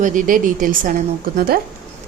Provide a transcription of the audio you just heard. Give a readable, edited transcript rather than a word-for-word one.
യുവതിയുടെ ഡീറ്റെയിൽസാണ് നോക്കുന്നത്.